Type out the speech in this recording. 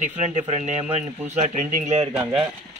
Different different name புதுசாக ட்ரெண்டிங்லேயே இருக்காங்க.